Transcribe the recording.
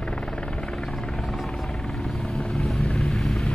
(no speech)